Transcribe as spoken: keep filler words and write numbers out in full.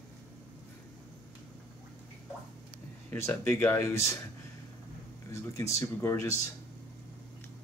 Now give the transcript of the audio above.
Here's that big guy who's, who's looking super gorgeous.